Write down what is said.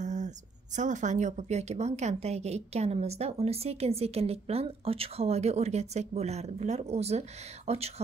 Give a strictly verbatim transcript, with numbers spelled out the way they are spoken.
salofan yopib yoki bankani tagiga ekkanimizda uni sekin-sekinlik bilan ochiq havoga o'rgatsak bo'lardi. Bular o'zi ochiq.